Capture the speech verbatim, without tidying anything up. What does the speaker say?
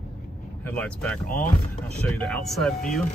Headlights back off. I'll show you the outside view.